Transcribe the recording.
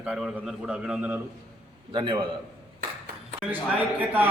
కార్యవర్గం అందరికీ కూడా అభినందనలు, ధన్యవాదాలు. ఐక్యత.